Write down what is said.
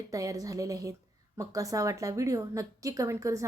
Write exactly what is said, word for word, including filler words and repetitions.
तयार झालेले आहेत. मग कसा वाटला व्हिडिओ नक्की कमेंट करून सांगा.